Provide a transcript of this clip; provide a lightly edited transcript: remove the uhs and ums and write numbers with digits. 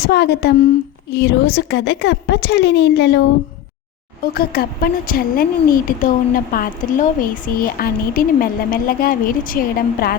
స్వాగతం. ఈరోజు కథ కప్ప చలినీళ్ళలో. ఒక కప్పను చల్లని నీటితో ఉన్న పాత్రలో వేసి ఆ నీటిని మెల్లమెల్లగా వేడి చేయడం.